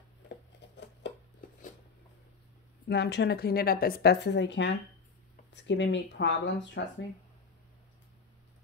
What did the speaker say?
Now I'm trying to clean it up as best as I can. It's giving me problems, trust me.